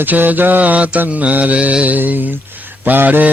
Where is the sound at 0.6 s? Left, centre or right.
Right.